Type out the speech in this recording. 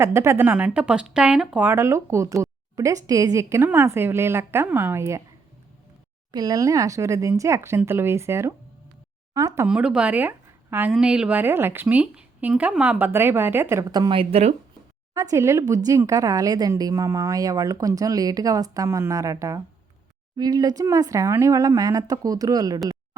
పెద్ద పెద్ద నాన్న అంటే ఫస్ట్ ఆయన కోడలు కూతురు. ఇప్పుడే స్టేజ్ ఎక్కిన మా శివలీలక్క మావయ్య పిల్లల్ని ఆశీర్వదించి అక్షింతలు వేశారు. మా తమ్ముడు భార్య ఆంజనేయుల భార్య లక్ష్మి, ఇంకా మా భద్రయ్య భార్య తిరుపతమ్మ ఇద్దరు. మా చెల్లెలు బుజ్జి ఇంకా రాలేదండి. మా మామయ్య వాళ్ళు కొంచెం లేటుగా వస్తామన్నారట. వీళ్ళు వచ్చి మా శ్రావణి వాళ్ళ మేనత్త కూతురు అల్లుడు.